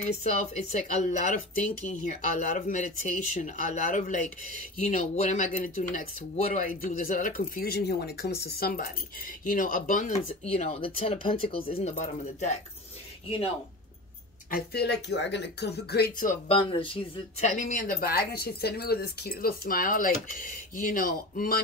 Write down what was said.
Yourself. It's like a lot of thinking here, a lot of meditation, a lot of like, you know, what am I going to do next? What do I do? There's a lot of confusion here when it comes to somebody. You know, abundance, you know, the Ten of Pentacles is in the bottom of the deck. You know, I feel like you are going to come great to abundance. She's telling me in the bag, and she's telling me with this cute little smile, like, you know, money.